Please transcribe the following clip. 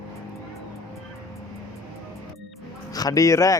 คดีแรก